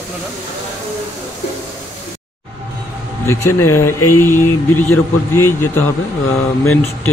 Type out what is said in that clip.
দেখছেন এই ব্রিজের উপর দিয়েই যেতে হবে মেন।